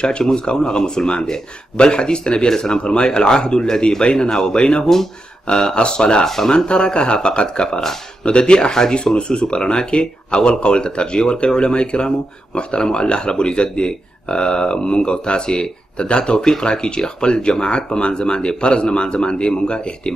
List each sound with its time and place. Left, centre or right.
0.2 s speech: left
6.2 s speech: centre
6.5 s speech: left